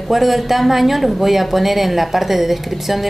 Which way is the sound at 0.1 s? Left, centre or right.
Centre.